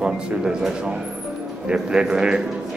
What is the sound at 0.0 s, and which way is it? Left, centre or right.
A man's voice, centre.